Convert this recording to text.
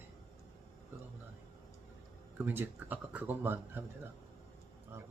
홀가분하네. 그럼 이제 아까 그것만 하면 되나? 아.